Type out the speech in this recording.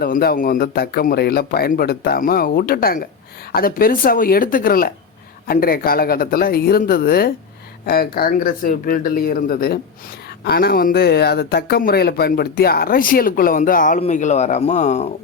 வந்து அவங்க வந்து தக்க முறையில் பயன்படுத்தாமல் விட்டுட்டாங்க. அதை பெருசாகவும் எடுத்துக்கிறல. அன்றைய காலகட்டத்தில் இருந்தது, காங்கிரஸ் பீல்டுலேயும் இருந்தது. ஆனால் வந்து அதை தக்க முறையில் பயன்படுத்தி அரசியலுக்குள்ளே வந்து ஆளுமைகளை வராமல்.